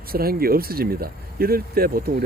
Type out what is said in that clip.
한 게 없어집니다. 이럴 때 보통 우리